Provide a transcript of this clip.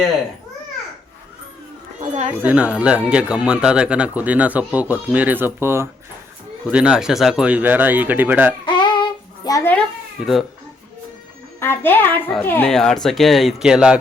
ಪುದೀನ ಅಲ್ಲ, ಹಂಗೆ ಗಮ್ ಅಂತ ಕಣ. ಪುದೀನ ಸೊಪ್ಪು, ಕೊತ್ತಂಬರಿ ಸೊಪ್ಪು, ಪುದೀನ ಅಷ್ಟೇ ಸಾಕು. ಇದು ಬೇಡ, ಈ ಕಡ್ಡಿ ಬೇಡ. ಯಾವ್ದು? ಇದು. ಅದೇ ಆಡ್ಸಕ್ಕೆ. ಅದನ್ನೇ ಆಡ್ಸೋಕ್ಕೆ ಇದಕ್ಕೆ ಎಲ್ಲ.